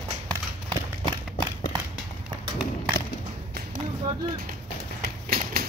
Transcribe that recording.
11-1.